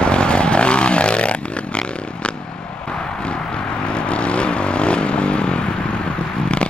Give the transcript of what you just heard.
(no speech)